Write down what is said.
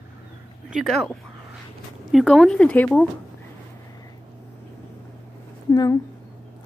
Where'd you go? You go under the table? No.